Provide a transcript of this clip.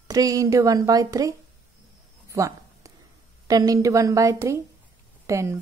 3 into 1 by 3 1, 10 into 1 by 3 10.